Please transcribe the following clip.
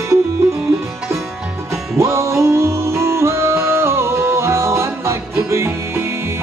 Whoa, how I'd like to be.